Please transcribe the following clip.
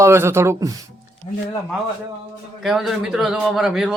આવે છે થોડુંક. કઈ વાંધો નહીં મિત્રો, જો અમારા મીર.